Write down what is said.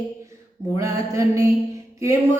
ભોળા તને કેમ?